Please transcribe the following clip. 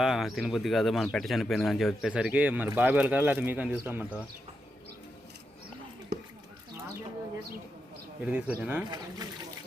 నాకు తినబుద్ధి కాదు, మన పెట్ట చనిపోయింది అని చెప్పేసరికి మరి బాబీ వాళ్ళు కాదు లేకపోతే మీకని తీసుకోమంటావా? ఇటు తీసుకొచ్చానా?